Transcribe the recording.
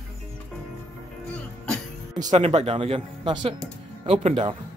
And standing back down again. That's it. Up and down.